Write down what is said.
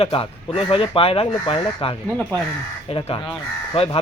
কাক। প্রথমে সবাই পায়রা, কিন্তু পায়রা না, কাক। না না, পায়রা না। এটা কাক। সবাই।